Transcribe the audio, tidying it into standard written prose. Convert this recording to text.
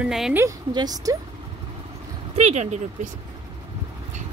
ఉన్నాయండి. Just 320 rupees.